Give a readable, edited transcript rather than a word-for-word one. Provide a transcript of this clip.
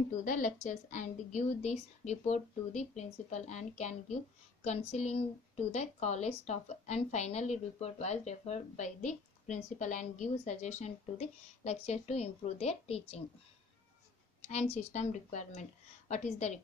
To the lecturers and give this report to the principal and can give counseling to the college staff. And finally report was referred by the principal and give suggestion to the lecturer to improve their teaching. And system requirement. What is the